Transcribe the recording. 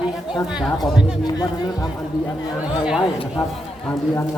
ฮักษาประเพณีวัฒนธรรมอันดีอันงามเอาไว้นะครับ อันดีอันงาม